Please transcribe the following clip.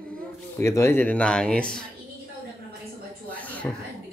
Begitu aja jadi nangis.